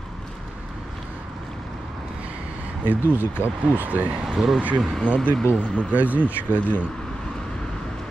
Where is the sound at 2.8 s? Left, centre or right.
Right.